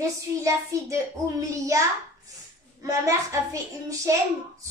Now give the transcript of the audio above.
Je suis la fille de Oumlia. Ma mère a fait une chaîne.